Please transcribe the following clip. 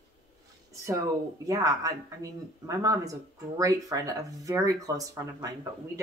So yeah, I mean, my mom is a great friend, a very close friend of mine, but we